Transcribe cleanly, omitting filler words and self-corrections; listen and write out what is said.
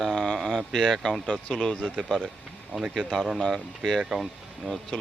Pay অ্যাকাউন্টটা চলেও যেতে পারে। অনেকের ধারণা পে অ্যাকাউন্ট চলে।